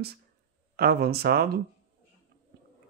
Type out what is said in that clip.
Avançado.